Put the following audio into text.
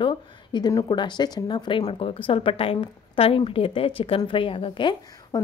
ಇದನ್ನು ಕೂಡ ಅಷ್ಟೇ ಚೆನ್ನಾಗಿ ಫ್ರೈ ಮಾಡ್ಕೋಬೇಕು. ಸ್ವಲ್ಪ ಟೈಮ್ ಹಿಡಿಯುತ್ತೆ ಚಿಕನ್ ಫ್ರೈ ಆಗೋಕ್ಕೆ. ಒಂದು.